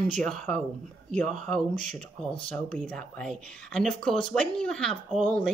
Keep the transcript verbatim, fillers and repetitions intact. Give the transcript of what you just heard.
your home. Your home should also be that way. And of course, when you have all